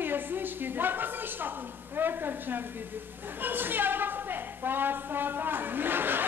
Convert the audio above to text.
Ես ինչ գիտեմ։ Մարկոսը ինչ կապ ունի։ Էդ էլ չեմ գիտի։ Ինչ խիար վախպե։ Պարսական։